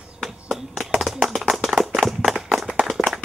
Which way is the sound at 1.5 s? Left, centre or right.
Centre.